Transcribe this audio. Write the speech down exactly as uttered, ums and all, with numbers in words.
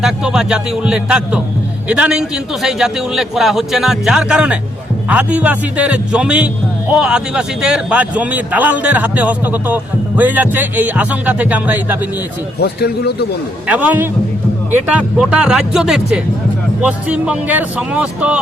থাকতো বা জাতি উল্লেখ থাকতো। ইদানিং কিন্তু সেই জাতি উল্লেখ করা হচ্ছে না, যার কারণে আদিবাসীদের জমি ও আদিবাসীদের বা জমি দালালদের হাতে হস্তগত হয়ে যাচ্ছে। এই আশঙ্কা থেকে আমরা এই দাবি নিয়েছি। হোস্টেলগুলো তো বন্ধ। এবং এটা গোটা রাজ্য দেখছে, পশ্চিমবঙ্গের সমস্ত।